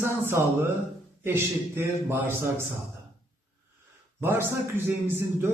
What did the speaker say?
İnsan sağlığı eşittir bağırsak sağlığı. Bağırsak yüzeyimizin